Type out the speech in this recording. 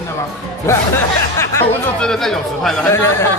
的吗？我是说真的在泳池拍的，还是？